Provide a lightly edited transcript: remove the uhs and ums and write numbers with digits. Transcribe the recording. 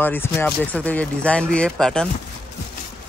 और इसमें आप देख सकते हो ये डिज़ाइन भी है, पैटर्न।